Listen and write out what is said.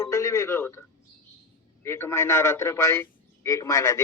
Totally वेगळं होतं. एक महिना रात्रपाळी, एक महिना.